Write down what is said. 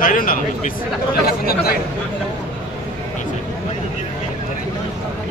Side ఉండాలి please.